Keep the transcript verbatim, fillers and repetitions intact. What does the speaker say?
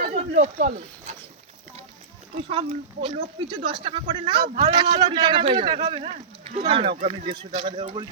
লোক চলো, তুই সব লোক পিছু দশ টাকা করে নাও, ভালো ভালো জায়গাগুলো দেখাবে। হ্যাঁ। না না, ওকে আমি দেড়শো টাকা দেবো বলছি।